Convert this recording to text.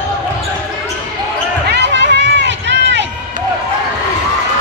Hey, hey, hey, guys!